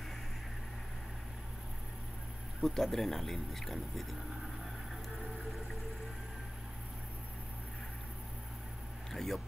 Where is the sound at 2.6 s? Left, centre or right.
Centre.